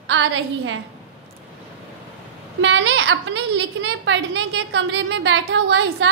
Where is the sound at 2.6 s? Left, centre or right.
Right.